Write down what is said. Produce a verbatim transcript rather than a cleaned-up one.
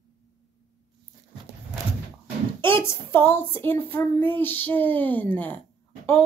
It's false information. Oh.